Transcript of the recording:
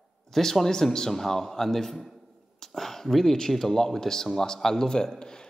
This one isn't somehow, and they've really achieved a lot with this sunglass. I love it.